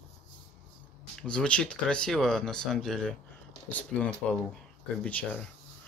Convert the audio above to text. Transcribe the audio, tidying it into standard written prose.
Звучит красиво, а на самом деле сплю на полу, как бичара.